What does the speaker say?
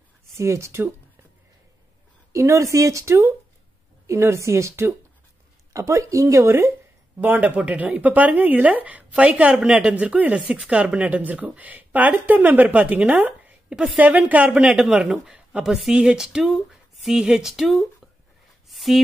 CH2, இன்னொரு CH2, இன்னொரு CH2. அப்போ இங்க ஒரு பாண்டை போட்டுடுறேன். இப்போ பாருங்க, இதுல 5 கார்பன் ஆட்டம்ஸ் இருக்கும், இதுல 6 கார்பன் ஆட்டம்ஸ் இருக்கும். இப்போ அடுத்த மெம்பர் பாத்தீங்கன்னா இப்போ 7 கார்பன் ஆட்டம் வரணும். அப்போ CH2 CH2 C.